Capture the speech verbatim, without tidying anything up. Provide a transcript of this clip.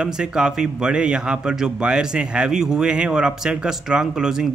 से काफ़ी बड़े यहाँ पर जो बायर्स हैं हैवी हुए हैं और अपसाइड का स्ट्रांग क्लोजिंग।